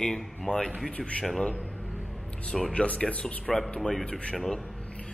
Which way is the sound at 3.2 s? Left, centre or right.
Centre.